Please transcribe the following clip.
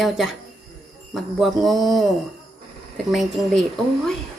จ้ะ มักบวบโง่ ตึกแมงจิงหรีดโอ้ย